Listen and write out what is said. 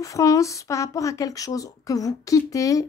Souffrance par rapport à quelque chose que vous quittez.